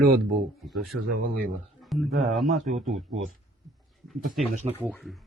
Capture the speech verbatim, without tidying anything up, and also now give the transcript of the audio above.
Льот був, то все завалило. Да, а мати отут, от. Постійно ж на кухні.